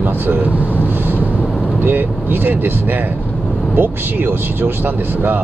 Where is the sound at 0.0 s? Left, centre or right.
Right.